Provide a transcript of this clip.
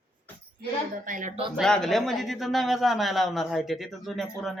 एकदा पाहिला टोचायला. लागल्या म्हणजे तिथं नव्याच आणायला लावणार आहे ते, तिथं जुन्या पुराण्या.